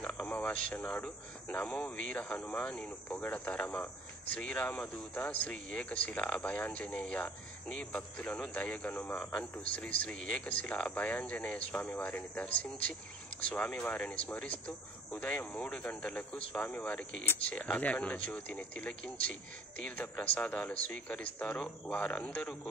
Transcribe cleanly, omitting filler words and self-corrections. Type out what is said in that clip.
అమావాస్య నాడు నమో వీర హనుమా నేను పొగడ తరమా, శ్రీరామదూత శ్రీ ఏకశిల అభయాంజనేయ నీ భక్తులను దయగనుమా అంటూ శ్రీ శ్రీ ఏకశిల అభయాంజనేయ స్వామివారిని దర్శించి స్వామివారిని స్మరిస్తూ ఉదయం 3 గంటలకు స్వామివారికి ఇచ్చే అఖండ జ్యోతిని తిలకించి తీర్థ ప్రసాదాలు స్వీకరిస్తారో వారందరూ.